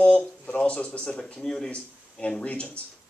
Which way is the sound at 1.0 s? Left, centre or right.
Centre.